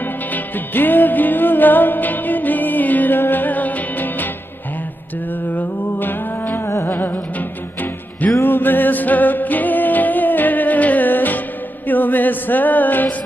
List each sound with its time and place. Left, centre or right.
0.3 s music: left
5.5 s music: left